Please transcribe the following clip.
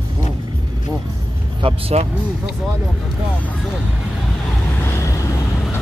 Kabisa. Sasa wale wakakaa wakasema.